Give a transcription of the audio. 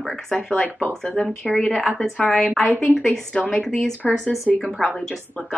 Because I feel like both of them carried it at the time. I think they still make these purses, so you can probably just look